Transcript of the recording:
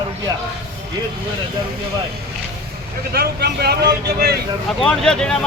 રૂપિયા, એ તુવેર 1000 રૂપિયા ભાઈ. આ કોણ છે? જેના?